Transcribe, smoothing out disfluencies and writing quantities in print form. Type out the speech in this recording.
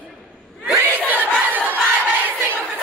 Greetings to the brothers of Phi Beta Sigma.